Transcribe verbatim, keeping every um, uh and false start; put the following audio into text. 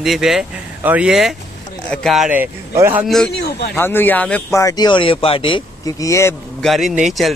है और ये कार है और हम लोग हम लोग यहाँ में पार्टी हो रही है पार्टी, क्योंकि ये गाड़ी नहीं चल।